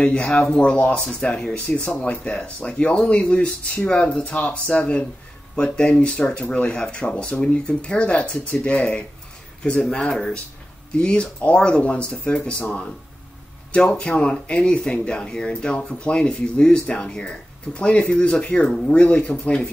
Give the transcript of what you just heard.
You have more losses down here. You see something like this. Like you only lose 2 out of the top 7, but then you start to really have trouble. So when you compare that to today, because it matters, these are the ones to focus on. Don't count on anything down here, and don't complain if you lose down here. Complain if you lose up here, really complain if